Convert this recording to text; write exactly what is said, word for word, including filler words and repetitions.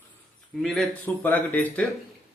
உண்மையிலே சூப்பராக இருக்கு டேஸ்ட்டு.